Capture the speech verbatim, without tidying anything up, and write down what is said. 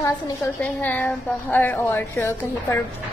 यहाँ से निकलते हैं बाहर और कहीं पर।